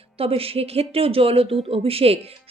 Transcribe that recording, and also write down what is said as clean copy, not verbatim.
তবে সেক্ষেত্রেও জল ও দুধ অভিষেক।